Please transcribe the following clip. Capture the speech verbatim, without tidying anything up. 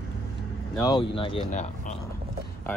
No, you're not getting out. Uh-uh. All right.